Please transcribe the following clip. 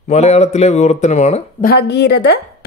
മലയാളത്തിലെ വിവർത്തനമാണ് ഭഗീരഥ.